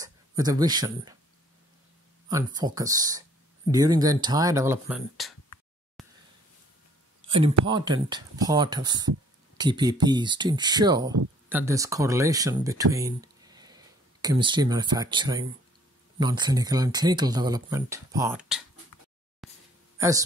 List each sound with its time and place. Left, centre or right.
0.0 s speech: centre
2.2 s speech: centre
7.2 s speech: centre
19.4 s a sound: centre
20.0 s speech: centre